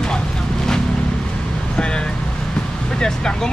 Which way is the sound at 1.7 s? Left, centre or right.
Left.